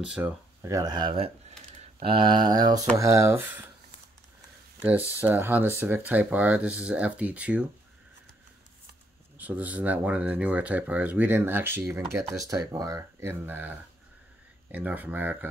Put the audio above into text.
So I gotta have it. I also have this Honda Civic Type R. This is FD2. So this is not one of the newer Type R's. We didn't actually even get this Type R in North America.